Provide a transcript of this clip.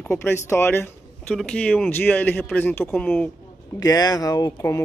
Ficou para a história tudo que um dia ele representou como guerra ou como.